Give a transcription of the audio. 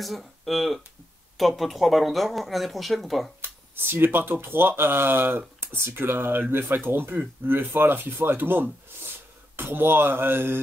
Top 3 Ballon d'Or l'année prochaine ou pas? S'il n'est pas top 3, c'est que l'UEFA est corrompue. L'UEFA, la FIFA et tout le monde. Pour moi,